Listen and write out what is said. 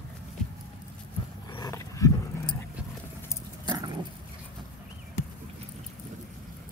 (no speech)